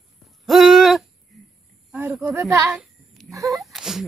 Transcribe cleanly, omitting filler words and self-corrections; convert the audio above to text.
Ar kode ta.